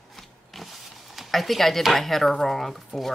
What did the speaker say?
I think I did my header wrong for